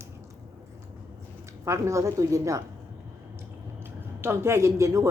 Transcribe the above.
ฟักหนึ่งเอาใส่ตู้เย็นจ้ะ ต้องแช่เย็นๆทุกคน